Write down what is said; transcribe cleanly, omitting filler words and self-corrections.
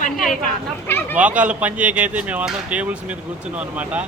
మోకాళ్ళు పని చేయకైతే మేము అందరం టేబుల్స్ మీద కూర్చున్నాం అనమాట.